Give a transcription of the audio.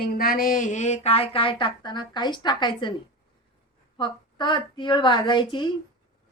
शेंगदाणे हे काय काय टाकताना काहीच टाकायचं नाही, फक्त तीळ भाजायची.